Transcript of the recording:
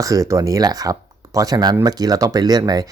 ก็คือตัวนี้แหละครับ เพราะฉะนั้นเมื่อกี้เราต้องไปเลือกใน